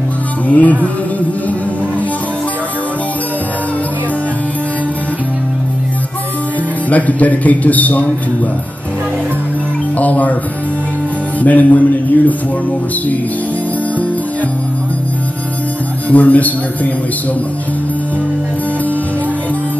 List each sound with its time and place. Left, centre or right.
0.5 s a man's voice: left
6.9 s a man's voice: left
9.9 s a man's voice: left
11.4 s a man's voice: left
16.1 s a man's voice: left